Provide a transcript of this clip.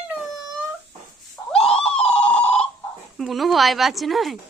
বুনু ভয় পাচ্ছে না?